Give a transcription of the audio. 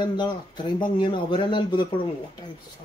എന്താണ് അത്രയും ഭംഗിയാണ്, അവരെന്നെ അത്ഭുതപ്പെടും.